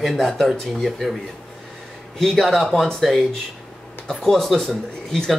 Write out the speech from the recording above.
In that 13-year period. He got up on stage. Of course, listen, he's going